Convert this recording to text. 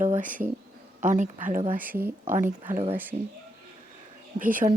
ভালোবাসি, অনেক ভালোবাসি, অনেক ভালোবাসি, ভীষণ।